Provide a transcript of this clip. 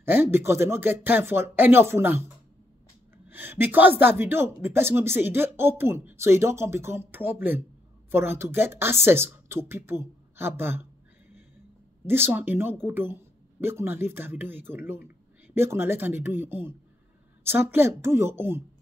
Eh? Because they not get time for any of una. Because Davido, the person will be say e dey open, so e don't come become problem for am to get access to people. Haba. This one is not good though. Make una leave Davido alone. Make una let am dey do your own. Samklef, do your own.